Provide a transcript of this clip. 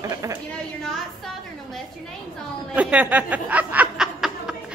You know, you're not Southern unless your name's on it.